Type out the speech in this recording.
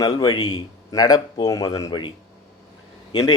நல்வழி, நடப்போம் அதன் வழி. இன்றைய.